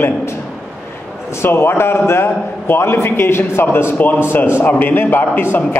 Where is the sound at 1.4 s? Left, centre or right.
Left.